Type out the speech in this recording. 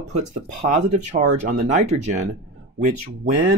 Puts the positive charge on the nitrogen, which when